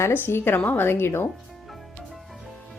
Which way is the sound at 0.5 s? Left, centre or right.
Left.